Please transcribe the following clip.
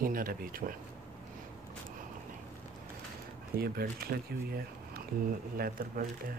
Inner है बीच में। ये बेल्ट लगी हुई है, लेदर बेल्ट है।